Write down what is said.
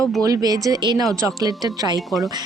বলবে যে এ নাও চকলেটটা ট্রাই করো।